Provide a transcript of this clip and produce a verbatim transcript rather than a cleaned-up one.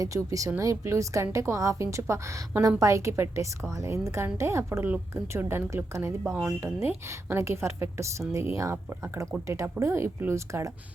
చూపిస్తున్నా. ఈ లూజ్ కంటే హాఫ్ ఇంచు మనం పైకి పెట్టేసుకోవాలి, ఎందుకంటే అప్పుడు లుక్ చూడడానికి లుక్ అనేది బాగుంటుంది, మనకి పర్ఫెక్ట్ వస్తుంది అక్కడ కుట్టేటప్పుడు ఈ లూజ్ కాడ.